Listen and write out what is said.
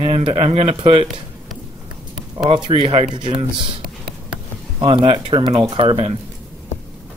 And I'm going to put all three hydrogens on that terminal carbon.